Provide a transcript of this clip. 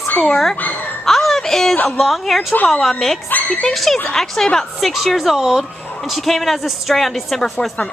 4. Olive is a long-haired Chihuahua mix. We think she's actually about 6 years old, and she came in as a stray on December 4th from